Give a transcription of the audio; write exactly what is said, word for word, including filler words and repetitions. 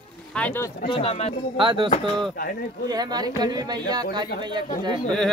हाय दोस्तों, नमस्ते। हाय दोस्तों, ये हमारी काली मैया, काली मैया की जय। ये।